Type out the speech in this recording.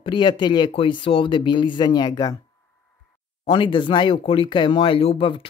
Prijatelje koji su ovde bili za njega. Oni da znaju kolika je moja ljubav.